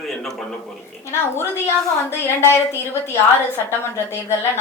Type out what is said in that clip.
என்ன பண்ண போறீங்க? ஏன்னா உறுதியாக வந்து 2026 சட்டமன்ற தேர்தலில்.